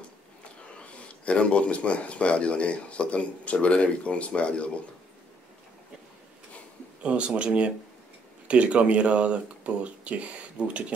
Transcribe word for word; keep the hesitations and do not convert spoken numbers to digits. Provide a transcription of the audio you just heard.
Jeden bod, my jsme, jsme rádi za něj, za ten předvedený výkon jsme rádi za bod. Samozřejmě, jak ty říkal Míra, tak po těch dvou třetinách.